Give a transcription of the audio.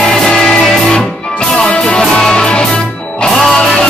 Talked about it on and